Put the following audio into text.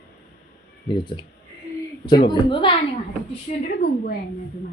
ठीक आहे, चल चल बाबा. बुंगू बाने माझी ती बुंगू आहे ना तुम्हाला.